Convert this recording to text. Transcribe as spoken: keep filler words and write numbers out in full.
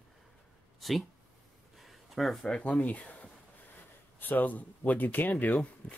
See? As a matter of fact, let me... So what you can do, if